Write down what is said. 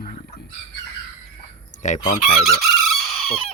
ไก่พร้อมไข่ด้วย